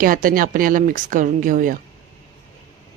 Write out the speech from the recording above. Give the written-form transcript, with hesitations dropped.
हाताने आपण याला मिक्स करून घेऊया.